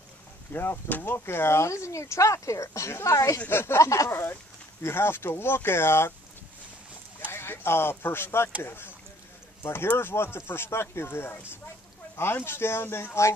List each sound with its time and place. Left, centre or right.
0.5 s speech: left
0.8 s speech: left
1.1 s speech: left
3.4 s speech: left
4.8 s speech: left
7.3 s speech: left